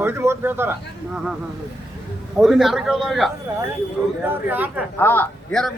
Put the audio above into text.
ಅವಧಿ ಮೂವತ್ತು ಬೀಳ್ತಾರ. ಹಾಂ ಹಾಂ ಹಾಂ ಹೌದು. ಯಾರು ಕೇಳ್ದವ ಈಗ? ಹಾ, ಏರ.